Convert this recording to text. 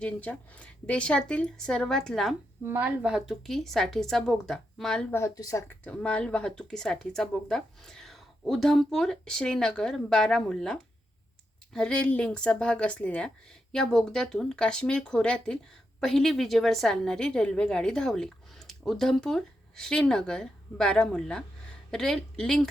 देशातील सर्वात लांब मालवाहतुकीसाठीचा बोगदा, मालवाहतुकीसाठीचा बोगदा. उधमपूर श्रीनगर बारामुल्ला रेल लिंकचा भाग असलेल्या या बोगद्यातून काश्मीर खोऱ्यातील पहिली विजेवर चालणारी रेल्वे गाडी धावली. Udhampur Srinagar Baramulla rail link.